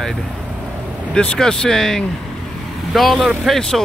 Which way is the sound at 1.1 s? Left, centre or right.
Left.